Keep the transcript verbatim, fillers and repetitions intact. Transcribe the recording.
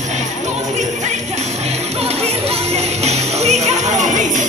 Lord, we thank you. Lord, we love you. We got a reason.